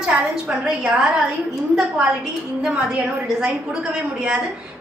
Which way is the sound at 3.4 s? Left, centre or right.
Centre.